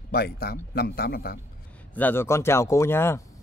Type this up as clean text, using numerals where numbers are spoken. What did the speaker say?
78 58 58. Dạ rồi, con chào cô nha.